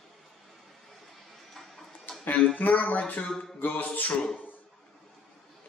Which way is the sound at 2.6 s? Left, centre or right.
Left.